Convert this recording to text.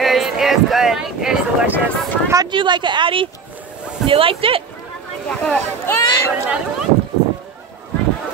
It was good. It was delicious. How'd you like it, Addie? You liked it? Yeah. Another one?